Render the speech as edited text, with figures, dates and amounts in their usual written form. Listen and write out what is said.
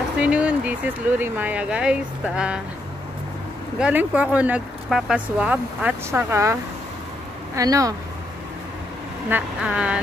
Afternoon, this is Luri Maya, guys. Galing po ako nagpapaswab at saka